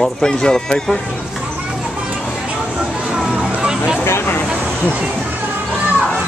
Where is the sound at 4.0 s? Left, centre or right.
Left.